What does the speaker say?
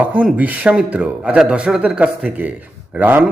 তখন বিশ্বামিত্র রাজা দশরথের কাছ থেকে রাম